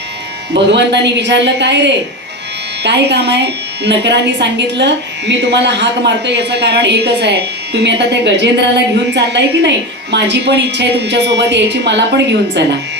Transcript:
भगवंतांनी विचारलं, काय रे, काय काम आहे? नकरांनी सांगितलं, मी तुम्हाला हाक मारतोय याचं कारण एकच आहे, तुम्ही आता त्या गजेंद्राला घेऊन चाललाय की नाही, माझी पण इच्छा आहे तुमच्यासोबत यायची, मला पण घेऊन चला.